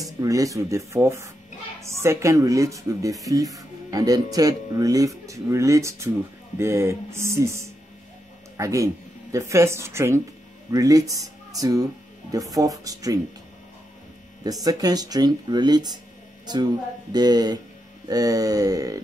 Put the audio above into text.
Relates with the fourth, second relates with the fifth, and then third relates to the sixth. Again, the first string relates to the fourth string. The second string relates to the